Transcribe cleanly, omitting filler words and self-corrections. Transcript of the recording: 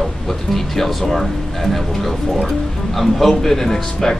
What the details are, and then we'll go forward. I'm hoping and expecting.